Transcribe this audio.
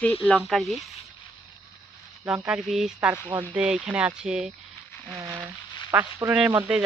লঙ্কার বীজ, তার মধ্যে এখানে আছে পাঁচফোড়নের মধ্যে।